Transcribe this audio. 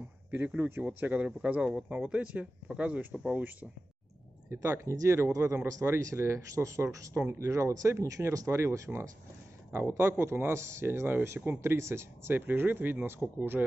Переклюки, вот те, которые показал, вот на вот эти, показываю, что получится. Итак, неделю вот в этом растворителе 646 лежала цепь, ничего не растворилось у нас. А вот так вот у нас, я не знаю, секунд 30 цепь лежит, видно, сколько уже.